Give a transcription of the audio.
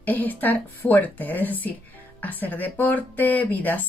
Es estar fuerte, es decir, hacer deporte, vida